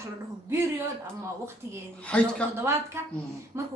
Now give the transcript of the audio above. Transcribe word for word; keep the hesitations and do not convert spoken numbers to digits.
La dhaho period ama waqtigeedii Xaydka. Toddobaadka. Markuu.